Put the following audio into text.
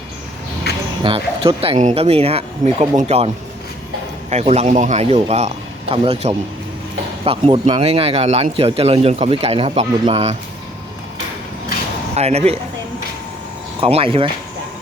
นะครับชุดแต่งก็มีนะฮะ มีครบวงจร ใครกำลังมองหาอยู่ก็ทำเลือกชม ปักหมุดมาง่ายๆกับร้านเขียวเจริญยนต์คอมพิวใจนะครับ ปักหมุดมา อะไรนะพี่ ของใหม่ใช่ไหม